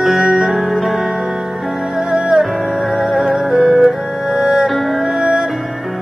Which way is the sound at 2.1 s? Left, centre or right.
Right.